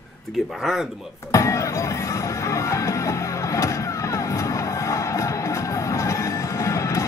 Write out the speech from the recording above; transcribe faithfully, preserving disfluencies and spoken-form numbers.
To get behind the motherfucker.